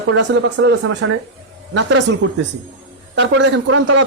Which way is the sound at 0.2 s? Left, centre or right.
Right.